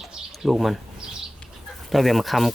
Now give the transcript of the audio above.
ลูกมัน เจ้าเวียมคำ